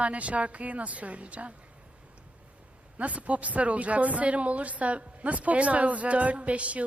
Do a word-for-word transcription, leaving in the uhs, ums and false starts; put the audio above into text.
Tane şarkıyı nasıl söyleyeceksin? Nasıl popstar Bir olacaksın? konserim olursa en Nasıl popstar olacaksın? az dört beş yıl.